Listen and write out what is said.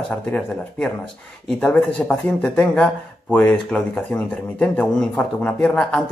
Arterias de las piernas y tal vez ese paciente tenga pues claudicación intermitente o un infarto en una pierna.